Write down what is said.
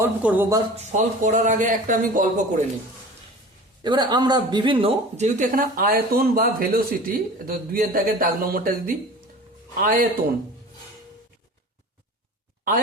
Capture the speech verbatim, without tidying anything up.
Solve করবো বা solve করার আগে একটা আমি গল্প করে নিই। এবারে আমরা বিভিন্ন, যেহেতু এখানে আয়তন বা ভেলোসিটি, দুইয়ের দাগের দাগ নম্বরটা যদি আয়তন।